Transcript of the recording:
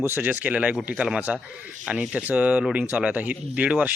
Suggest केलेला आहे गुटी कलमाचा आणि त्याचं लोडिंग चालू आहे. आता ही 1.5 वर्ष.